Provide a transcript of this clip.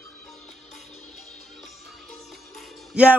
Yeah,